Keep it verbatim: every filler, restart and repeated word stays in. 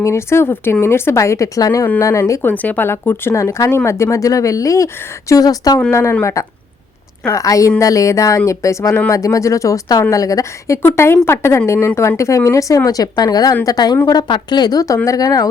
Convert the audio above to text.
Minutes fifteen minutes బయట ఇట్లానే ఉన్నానండి. కొంతసేపు అలా కూర్చున్నాను. కానీ మధ్య మధ్యలో వెళ్ళి చూసొస్తూ ఉన్నానన్నమాట, అయిందా లేదా అని చెప్పేసి. మనం మధ్య మధ్యలో చూస్తూ ఉండాలి కదా. ఎక్కువ టైం పట్టదండి. నేను twenty five minutes ఏమో చెప్పాను కదా, అంత టైం కూడా పట్టలేదు, తొందరగానే.